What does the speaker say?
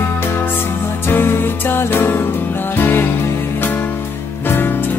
စီမချေကြလို့လာတဲ့။